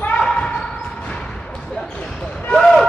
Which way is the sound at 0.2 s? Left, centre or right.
Centre.